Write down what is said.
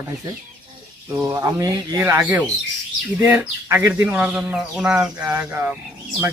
পাঠাইছে। তো আমি এর আগেও ঈদের আগের দিন ওনার জন্য ওনাকে।